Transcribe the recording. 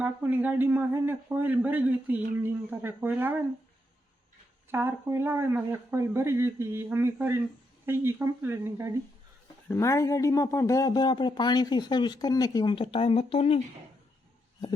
બાપુની ગાડીમાં છે ને કોઇલ ભરી ગઈ હતી. એન્જિન કરે કોઇલ આવે ને, ચાર કોઇલ આવે, એમાં એક કોઇલ ભરી ગઈ હતી. એ હમી કરીને થઈ ગઈ કમ્પ્લીટની ગાડી. અને મારી ગાડીમાં પણ ભેરા ભેરા આપણે પાણીથી સર્વિસ કરી નાખી. આમ તો ટાઈમ હતો નહીં.